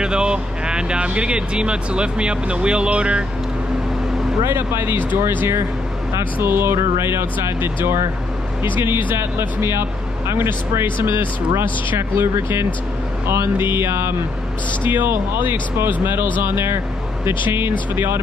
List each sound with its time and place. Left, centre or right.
0.0 s speech: right
4.5 s speech: right
14.9 s speech: right